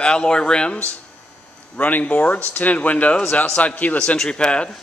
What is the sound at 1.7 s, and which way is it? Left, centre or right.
Speech, left.